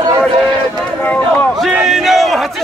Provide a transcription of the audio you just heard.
جينا.